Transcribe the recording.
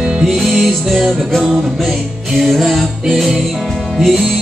He's never gonna make you happy. He